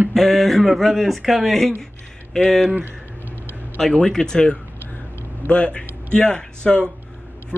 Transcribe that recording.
And my brother is coming in like a week or two. But yeah, so.